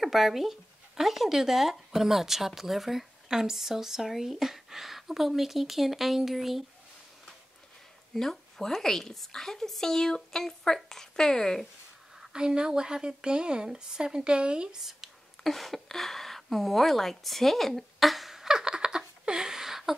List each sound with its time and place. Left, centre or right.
0.0 s speech: centre
8.1 s a woman's voice: centre
12.2 s speech: centre
14.8 s speech: centre
15.4 s a sound: centre